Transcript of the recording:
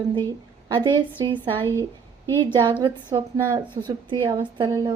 ఉంది. అదే శ్రీ సాయి. ఈ జాగ్రత్త, స్వప్న, సుషుప్తి అవస్థలలో.